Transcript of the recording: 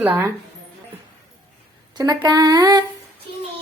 ಇಲ್ಲ ಚಿನ್ನಕ್ಕ.